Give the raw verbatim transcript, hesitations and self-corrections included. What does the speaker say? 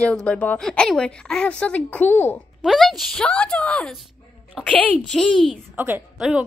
My ball. Anyway, I have something cool. What did they charge us? Okay, jeez. Okay, let me go.